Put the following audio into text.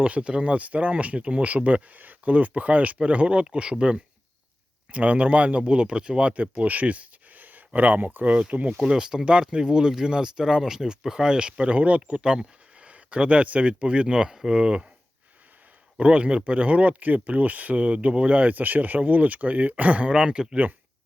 13-рамочні, тому щоб коли впихаєш перегородку, щоб нормально було працювати по 6 рамок. Тому коли в стандартний вулик 12-рамочний впихаєш перегородку, там крадеться відповідно розмір перегородки, плюс додається ширша вуличка, і рамки туди.